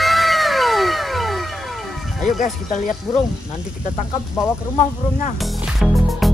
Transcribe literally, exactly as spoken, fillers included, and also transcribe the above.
Ayo guys, kita lihat burung. Nanti kita tangkap, bawa ke rumah burungnya.